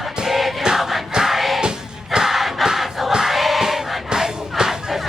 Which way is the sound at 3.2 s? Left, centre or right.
Centre.